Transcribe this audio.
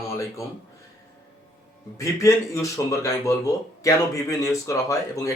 আলাইকুম। VPN use সম্পর্কে আমি বলবো, কেন ভিপিএন ইউজ করা হয় এবং।